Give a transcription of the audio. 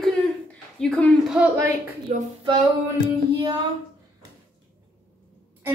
You can put like your phone in here.